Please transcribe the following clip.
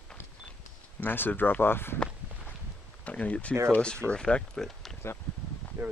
Massive drop off. Not gonna get too close for effect, but.